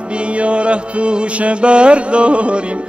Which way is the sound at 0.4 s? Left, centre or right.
Right.